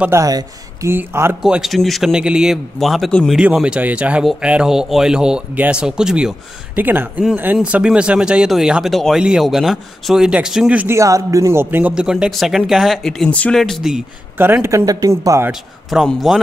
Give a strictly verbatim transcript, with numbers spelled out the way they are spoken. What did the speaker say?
पता है कि आर्क को एक्सटिंग्विश करने के लिए वहाँ पे कोई मीडियम हमें चाहिए, चाहे वो एयर हो, ऑयल हो, गैस हो, कुछ भी हो, ठीक है ना। इन इन सभी में से हमें चाहिए, तो यहाँ पे तो ऑयल ही होगा ना। So it extinguish the arc during opening of the contact. Second क्या है, it insulates the current conducting parts from one.